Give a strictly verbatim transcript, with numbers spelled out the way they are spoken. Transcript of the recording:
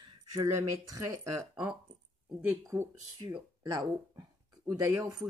Je le mettrai euh, en déco sur là-haut. Ou d'ailleurs, il faut